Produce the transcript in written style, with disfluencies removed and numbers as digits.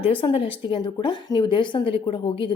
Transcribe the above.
ದೇವಸ್ಥಾನದಲ್ಲಿ ಹಚ್ತೀವಿ ಅಂದರೂ ಕೂಡ ನೀವು ದೇವಸ್ಥಾನದಲ್ಲಿ ಕೂಡ ಹೋಗಿ.